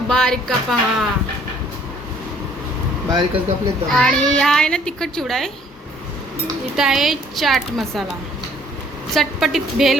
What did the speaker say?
बारीक कापा हा. बारीकच कापले तर. आणि हा आहे ना तिखट चिवडा आहे. इथं आहे चाट मसाला, चटपटीत भेल.